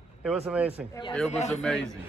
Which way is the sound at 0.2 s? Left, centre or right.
Centre.